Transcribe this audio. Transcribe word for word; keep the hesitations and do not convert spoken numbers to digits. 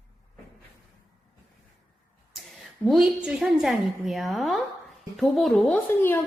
무입주 현장이고요. 도보로 숭의역.